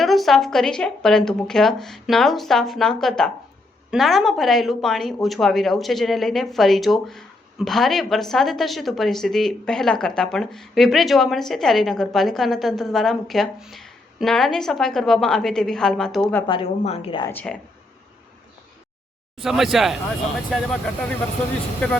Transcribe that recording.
ગટરો સાફ કરી છે, પરંતુ મુખ્ય નાળું સાફ ના કરતા નાળામાં ભરાયેલું પાણી ઓછું આવી રહ્યું છે, જેને લઈને ફરી જો ભારે વરસાદ થશે તો પરિસ્થિતિ પહેલા કરતાં પણ વિપરીત જોવા મળશે. ત્યારે નગરપાલિકાના તંત્ર દ્વારા મુખ્ય નાળાની સફાઈ કરવામાં આવે તેવી હાલમાં તો વેપારીઓ માંગી રહ્યા છે. સમસ્યા है. આ સમસ્યા જેમાં ગટરની વર્ષોથી 70.